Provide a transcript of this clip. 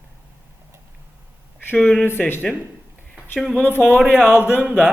Şu ürünü seçtim. Şimdi bunu favoriye aldığımda